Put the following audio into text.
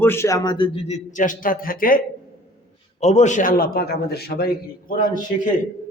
অবশ্যই আমাদের যদি চেষ্টা থাকে, অবশ্যই আল্লাহ পাক আমাদের সবাইকে কোরআন শিখে।